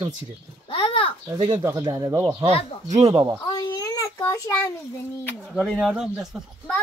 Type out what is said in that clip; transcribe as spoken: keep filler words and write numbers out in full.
چیره؟ بابا. نزدیک داخل دهنه بابا. ها جون بابا. آینه کاش می‌زنیم. گالی نردم دست بابا.